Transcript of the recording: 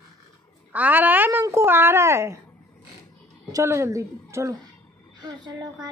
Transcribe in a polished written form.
आ रहा है मंकू, आ रहा है, चलो जल्दी चलो। हाँ चलो।